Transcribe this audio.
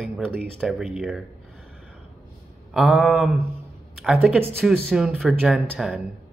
Released every year. I think it's too soon for Gen 10.